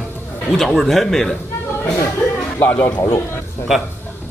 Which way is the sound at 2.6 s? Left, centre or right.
Left.